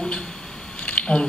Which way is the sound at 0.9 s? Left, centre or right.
Left.